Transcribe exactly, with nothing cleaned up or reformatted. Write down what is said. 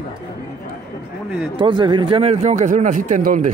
Entonces, definitivamente tengo que hacer una cita ¿en dónde?